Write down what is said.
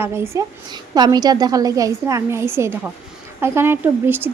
লাগাইছে। তো আমি এটা দেখার লাগে আইছি না, আমি আইছি। এই দেখো, এখানে একটু বৃষ্টি।